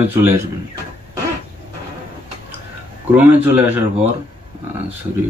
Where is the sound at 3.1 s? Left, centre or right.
Centre.